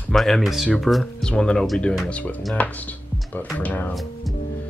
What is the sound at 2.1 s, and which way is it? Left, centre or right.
Speech, left.